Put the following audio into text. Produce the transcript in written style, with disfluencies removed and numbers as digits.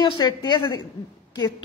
Certeza de que